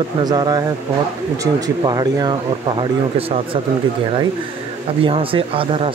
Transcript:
नज़ारा है, बहुत ऊंची ऊंची पहाड़ियाँ और पहाड़ियों के साथ साथ उनकी गहराई। अब यहाँ से आधा रास्ता।